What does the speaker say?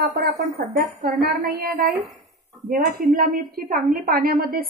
वापर आपण सध्याच करणार नाही आहे गाईस. जेव्हा शिमला मिरची चांगली पाण्यामध्ये